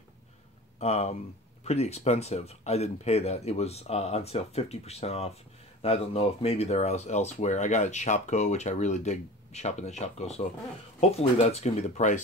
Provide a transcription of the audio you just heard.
Pretty expensive. I didn't pay that. It was on sale 50% off. I don't know if maybe they're elsewhere. I got it at Shopko, which I really dig shopping at Shopko. So hopefully that's going to be the price.